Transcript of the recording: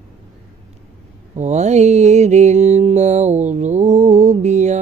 Ghairil maghdubi.